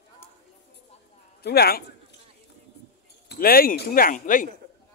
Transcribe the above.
Trung đẳng. Linh, trung đẳng, Linh.